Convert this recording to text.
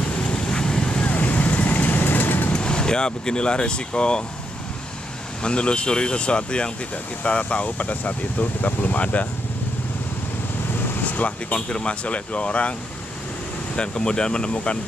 Ya, beginilah resiko menelusuri sesuatu yang tidak kita tahu pada saat itu, kita belum ada. Setelah dikonfirmasi oleh dua orang dan kemudian menemukan.